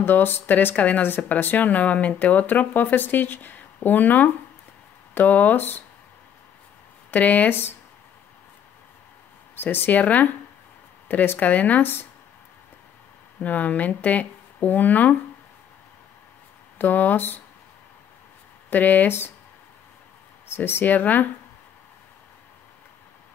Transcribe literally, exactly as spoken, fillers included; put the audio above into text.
Dos, tres cadenas de separación, nuevamente otro puff stitch, uno, dos, tres, se cierra, tres cadenas, nuevamente uno, dos, tres, se cierra.